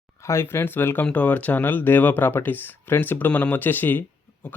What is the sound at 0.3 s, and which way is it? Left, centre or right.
Speech, left.